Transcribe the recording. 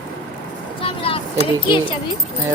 এদিকে।